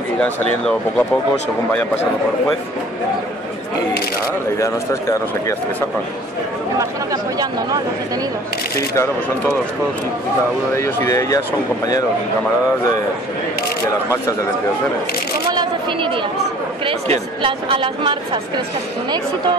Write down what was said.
Irán saliendo poco a poco según vayan pasando por el juez. Y nada, la idea nuestra es quedarnos aquí hasta que salgan. Me imagino que apoyando, ¿no?, a los detenidos. Sí, claro, pues son todos y cada uno de ellos y de ellas son compañeros y camaradas de las marchas del 22M. ¿Cómo las definirías? ¿Crees que a las marchas crees que ha sido un éxito?